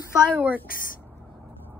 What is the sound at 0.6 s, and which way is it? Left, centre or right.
Speech, left.